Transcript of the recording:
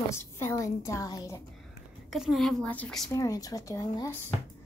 Almost fell and died. Good thing I have lots of experience with doing this.